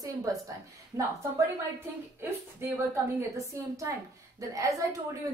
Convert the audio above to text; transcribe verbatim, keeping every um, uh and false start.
Same bus time. Now, somebody might think if they were coming at the same time, then as I told you in